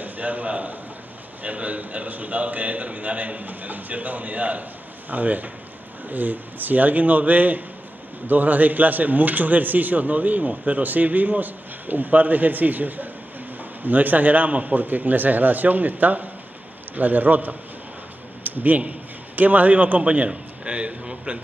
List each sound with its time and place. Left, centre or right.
0.0 s a man's voice: right